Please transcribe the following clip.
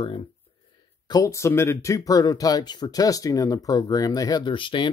Colt submitted two prototypes for testing in the program. They had their standard